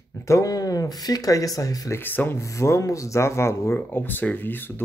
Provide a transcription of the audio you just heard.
Então fica aí essa reflexão, vamos dar valor ao serviço do